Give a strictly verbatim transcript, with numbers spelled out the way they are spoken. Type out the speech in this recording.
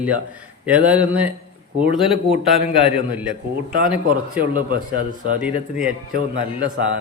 ഏതായാലും ഒന്ന് കൂടുതൽ കൂട്ടാനും കാര്യമൊന്നുമില്ല. കൂട്ടാൻ കുറച്ചേ ഉള്ളൂ, പക്ഷെ അത് ശരീരത്തിന് ഏറ്റവും നല്ല സാധനം.